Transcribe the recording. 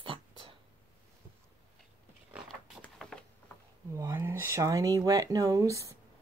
That. One shiny wet nose.